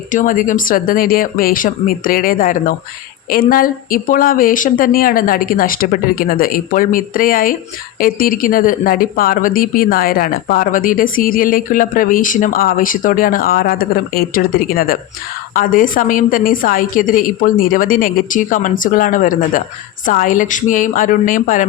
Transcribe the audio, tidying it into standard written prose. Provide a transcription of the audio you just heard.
ഏറ്റവും അധികം ശ്രദ്ധ നേടിയ വേഷം മിത്രയുടേതായിരുന്നു. എന്നാൽ ഇപ്പോൾ ആ വേഷം തന്നെയാണ് നടിക്ക് നഷ്ടപ്പെട്ടിരിക്കുന്നത്. ഇപ്പോൾ മിത്രയായി എത്തിയിരിക്കുന്നത് നടി പാർവതി പി നായരാണ്. പാർവതിയുടെ സീരിയലിലേക്കുള്ള പ്രവേശനം ആവേശത്തോടെയാണ് ആരാധകരും ഏറ്റെടുത്തിരിക്കുന്നത്. അതേസമയം തന്നെ സായിക്കെതിരെ ഇപ്പോൾ നിരവധി നെഗറ്റീവ് കമൻസുകളാണ് വരുന്നത്. സായി ലക്ഷ്മിയെയും അരുണിനെയും.